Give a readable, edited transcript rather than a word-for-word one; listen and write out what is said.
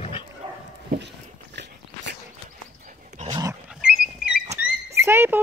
Sable.